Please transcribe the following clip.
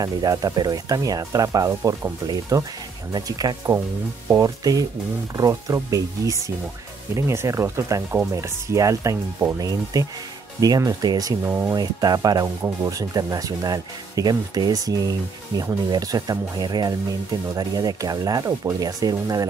Candidata, pero esta me ha atrapado por completo. Es una chica con un porte, un rostro bellísimo. Miren ese rostro tan comercial, tan imponente. Díganme ustedes si no está para un concurso internacional. Díganme ustedes si en Miss Universo esta mujer realmente no daría de qué hablar o podría ser una de